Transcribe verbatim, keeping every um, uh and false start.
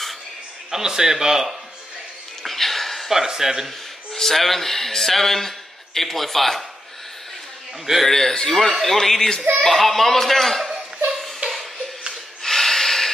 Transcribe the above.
I'm gonna say about about a seven. Seven, yeah. Seven, eight point five. I'm good. There it is. You want you want to eat these hot mamas now?